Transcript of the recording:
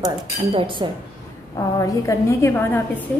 And that's it. और ये करने के बाद आप इसे।